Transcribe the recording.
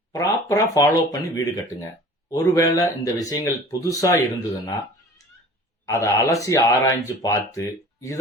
ப்ராப்பராக ஃபாலோ பண்ணி வீடு கட்டுங்க. ஒருவேளை இந்த விஷயங்கள் புதுசாக இருந்ததுன்னா அதை அலசி ஆராய்ஞ்சு பார்த்து.